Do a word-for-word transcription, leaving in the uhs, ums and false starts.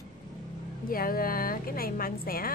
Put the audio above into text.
Giờ cái này mình sẽ.